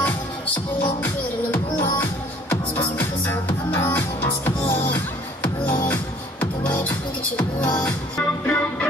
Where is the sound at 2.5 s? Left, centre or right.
Left.